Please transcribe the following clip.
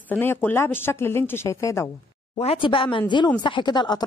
الصينية كلها بالشكل اللي انت شايفاه دوت. وهاتي بقى منديل وامسحي كده الأطراف.